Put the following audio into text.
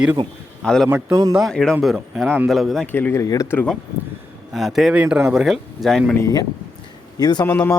இருக்கும். அதில் மட்டும்தான் இடம்பெறும். ஏன்னா அந்தளவுக்கு தான் கேள்விகள் எடுத்திருக்கோம். தேவைன்ற நபர்கள் ஜாயின் பண்ணிக்கிங்க. இது சம்மந்தமாக.